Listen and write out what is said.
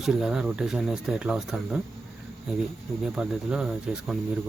చూసారు కదా, రొటేషన్ వేస్తే ఎట్లా వస్తుందో. ఇది ఇదే పద్ధతిలో చేసుకోండి మీరు.